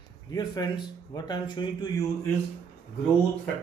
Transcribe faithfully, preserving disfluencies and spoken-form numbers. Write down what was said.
Dear friends, what I am showing to you is growth factor.